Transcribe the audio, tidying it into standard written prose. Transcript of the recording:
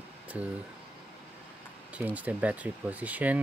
To change the battery position.